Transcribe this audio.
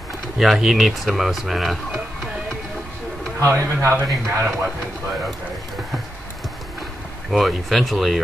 Yeah, he needs the most mana. I don't even have any mana weapons, but okay, sure. Well, eventually.